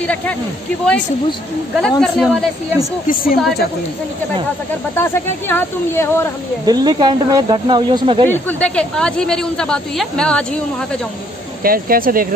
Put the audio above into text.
रखे कि वो एक गलत करने वाले सीएम को किस सीएम को चाहती है? कुर्सी से नीचे बैठा सके, बता सके कि हाँ तुम ये हो और हम ये। दिल्ली कैंट में एक घटना हुई है, उसमें गई? बिल्कुल, देखिए आज ही मेरी उनसे बात हुई है, मैं आज ही वहाँ पे जाऊंगी। कैसे देख रहे?